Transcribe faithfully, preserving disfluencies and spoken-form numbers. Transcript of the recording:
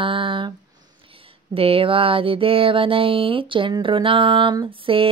தேவாதி தேவனை சென்று நாம்.